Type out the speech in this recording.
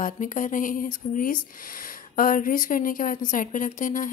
बाद में कर रहे हैं इसको ग्रीस, और ग्रीस करने के बाद साइड पे रख देना है।